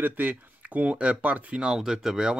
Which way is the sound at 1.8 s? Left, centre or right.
Centre.